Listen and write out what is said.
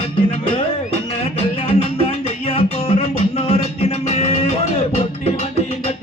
ரத்தினமே, அண்ண கல்யாணம் தான் செய்ய போறோம் பொன்னோரத்தினமே. ஒரு பொட்டி வண்டியும்.